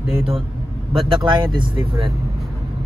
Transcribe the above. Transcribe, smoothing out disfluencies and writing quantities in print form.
They don't, but the client is different.